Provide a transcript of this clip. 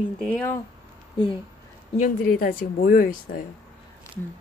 인데요. 예, 인형들이 다 지금 모여 있어요.